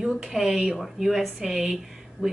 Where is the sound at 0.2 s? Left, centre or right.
Centre.